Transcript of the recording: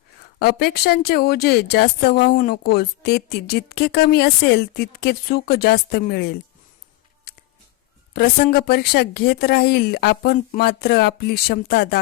अपेक्षांचे ओझे जास्त वाहू नकोस. ते जितके कमी असेल तितके सुख जास्त मिळेल. प्रसंग परीक्षा घेत राहील, आपण मात्र आपली क्षमता.